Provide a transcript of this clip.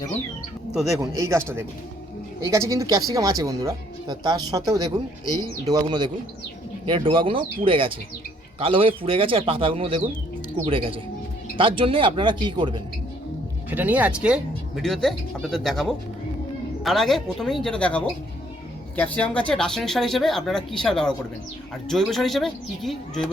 দেখুন তো, দেখুন এই গাছটা দেখুন, এই গাছে কিন্তু ক্যাপসিকাম আছে বন্ধুরা। তা তার সত্ত্বেও দেখুন এই ডোগাগুলো দেখুন, এর ডোগাগুলো পুড়ে গেছে, কালো হয়ে পুড়ে গেছে, আর পাতাগুলো দেখুন কুকড়ে গেছে। তার জন্যে আপনারা কী করবেন সেটা নিয়ে আজকে ভিডিওতে আপনাদের দেখাবো। তার আগে প্রথমেই যেটা দেখাবো, ক্যাপসিকাম গাছে রাসায়নিক সার হিসেবে আপনারা কী সার ব্যবহার করবেন আর জৈব সার হিসেবে কী কী জৈব।